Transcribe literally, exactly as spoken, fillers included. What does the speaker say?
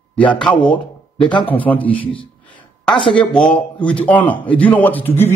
They are coward. They can't confront issues. Asị gị kpọọ with honor. Do you know what to give?